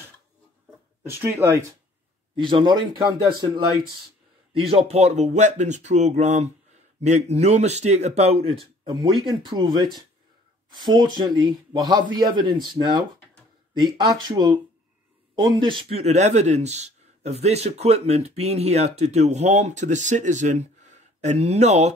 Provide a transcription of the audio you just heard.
A street light. These are not incandescent lights. These are part of a weapons program. Make no mistake about it. And we can prove it. Fortunately, we have the evidence now. The actual undisputed evidence of this equipment being here to do harm to the citizen and not.